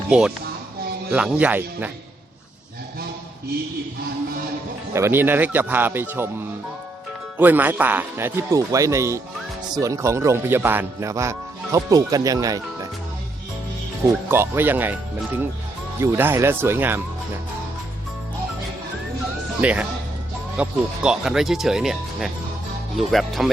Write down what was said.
โบสถ์ หลังใหญ่นะ แต่วันนี้นาเล็กจะพาไปชม กล้วยไม้ป่านะที่ปลูกไว้ในสวนของโรงพยาบาลนะว่าเขาปลูกกันยังไงนะ ผูกเกาะไว้ยังไง มันถึงอยู่ได้และสวยงามนะ เนี่ยฮะ ก็ผูกเกาะกันไว้เฉยๆเนี่ยนะ อยู่แบบธรรม